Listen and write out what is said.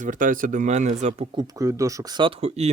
Звертаються до мене за покупкою дошок садху і